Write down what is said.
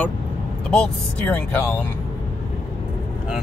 The Bolt's steering column. I don't